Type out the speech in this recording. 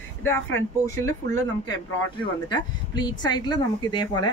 ഇത് ആ ഫ്രണ്ട് പോർഷനിൽ ഫുള്ള് നമുക്ക് എംബ്രോയിഡറി വന്നിട്ട് പ്ലീറ്റ് സൈഡിൽ നമുക്ക് ഇതേപോലെ.